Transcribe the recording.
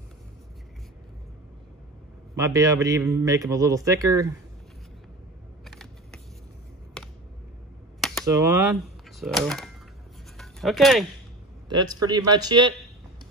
Might be able to even make them a little thicker. So on. So, okay, that's pretty much it.